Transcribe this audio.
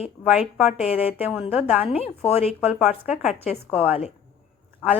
White part ఏదైతే ఉందో దాన్ని 4 ఈక్వల్ పార్ట్స్గా కట్ చేసుకోవాలి.